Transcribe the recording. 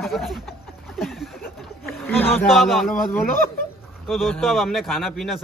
तो दोस्तों अब मत बोलो। तो दोस्तों अब हमने खाना पीना।